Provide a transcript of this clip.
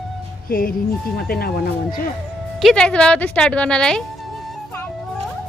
फेरि नीति मात्रै नभन भन्छु। के चाहिन्छ बाबा त्यो स्टार्ट गर्नलाई?